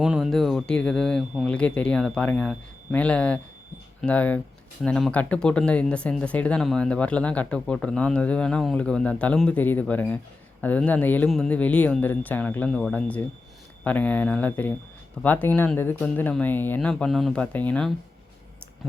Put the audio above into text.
Phone வந்து ஒட்டி இருக்கிறது உங்களுக்கே தெரியும். அதை பாருங்கள், மேலே அந்த அந்த நம்ம கட்டு போட்டிருந்த இந்த சைடு தான் நம்ம இந்த பாட்டில் தான் கட்டு போட்டிருந்தோம். அந்த இது வேணால் உங்களுக்கு வந்து அந்த தழும்பு தெரியுது பாருங்கள். அது வந்து அந்த எலும்பு வந்து வெளியே வந்துருந்துச்சு எனக்குள்ள அந்த உடஞ்சி பாருங்கள், நல்லா தெரியும். இப்போ பார்த்தீங்கன்னா அந்த இதுக்கு வந்து நம்ம என்ன பண்ணணும்னு பார்த்தீங்கன்னா.